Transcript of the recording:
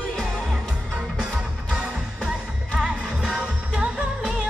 Yeah. What have you done for me?